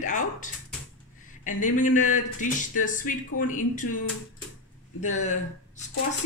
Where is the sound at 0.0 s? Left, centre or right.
Left.